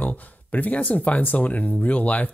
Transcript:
But if you guys can find someone in real life